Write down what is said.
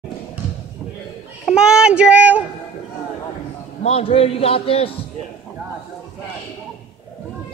Come on, Drew. Come on, Drew, you got this.